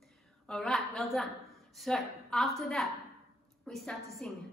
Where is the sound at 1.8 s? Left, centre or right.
Centre.